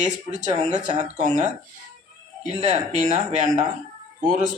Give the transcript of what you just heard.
Taste பிடிச்சவங்க சேர்த்துக்கோங்க, இல்லை அப்படின்னா வேண்டாம். ஒரு.